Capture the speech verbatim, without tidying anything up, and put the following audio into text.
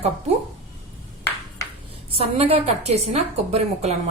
Cup సన్నగా cut చేసిన కొబ్బరి ముక్కలు అనమాట.